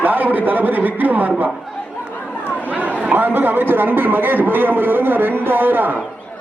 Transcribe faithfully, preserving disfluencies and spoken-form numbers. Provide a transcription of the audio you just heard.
லால்குடி தளபதி விக்ரம் மார்பா. மாண்புமிகு அமைச்சர் அன்பில் மகேஷ் பொய்யாமொழி ரெண்டாயிரம்.